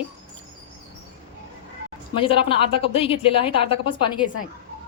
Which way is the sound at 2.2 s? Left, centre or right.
Centre.